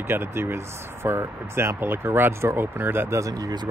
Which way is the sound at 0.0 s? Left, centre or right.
Right.